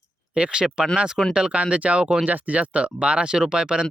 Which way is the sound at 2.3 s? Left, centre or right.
Right.